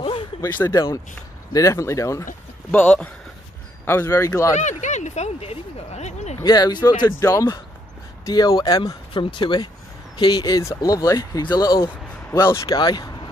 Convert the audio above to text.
Which they don't. They definitely don't. But I was very glad. Yeah, the guy on the phone did. He was alright, wasn't he? Yeah, we spoke to Dom, D-O-M, from TUI. He is lovely. He's a little Welsh guy.